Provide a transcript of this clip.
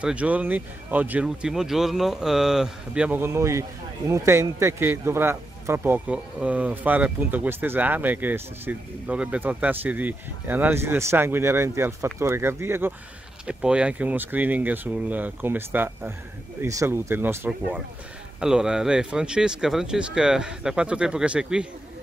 3 giorni, oggi è l'ultimo giorno, abbiamo con noi un utente che dovrà fra poco fare appunto questo esame che dovrebbe trattarsi di analisi del sangue inerenti al fattore cardiaco e poi anche uno screening sul come sta in salute il nostro cuore. Allora, lei è Francesca. Francesca, da quanto tempo che sei qui?